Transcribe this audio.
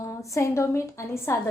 सैंधव मीठ आणि साधं.